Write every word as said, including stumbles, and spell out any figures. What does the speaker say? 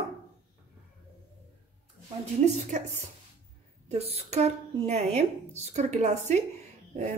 وعندي نصف كأس ديال السكر ناعم، سكر glacé.